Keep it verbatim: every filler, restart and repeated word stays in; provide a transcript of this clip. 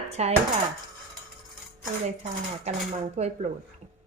ใช้ค่ะ นี่เลยค่ะกะละมังถ้วยโปรด